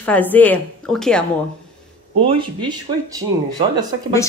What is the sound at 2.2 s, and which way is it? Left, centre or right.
Speech, centre.